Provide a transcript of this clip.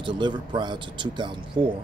Delivered prior to 2004.